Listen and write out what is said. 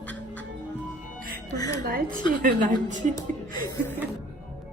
완전 날치예요, 날치.